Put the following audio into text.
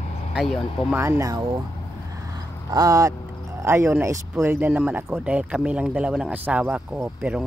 Ayun, pumanaw. At ayun, na-spoil na naman ako dahil kami lang dalawa ng asawa ko. Pero